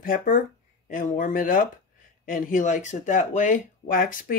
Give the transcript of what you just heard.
Pepper and warm it up, and he likes it that way. Waxby